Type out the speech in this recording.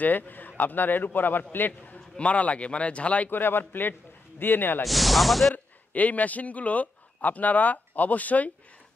যে আপনার এর উপর আবার প্লেট মারা লাগে, মানে ঝালাই করে আবার প্লেট দিয়ে নেওয়া লাগে। আমাদের এই মেশিনগুলো আপনারা অবশ্যই।